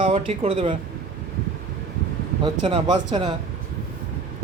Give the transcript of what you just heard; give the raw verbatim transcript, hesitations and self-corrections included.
আবার ঠিক করে দেবে। হচ্ছে না, বাজছে না।